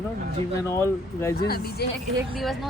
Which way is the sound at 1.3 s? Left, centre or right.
Left.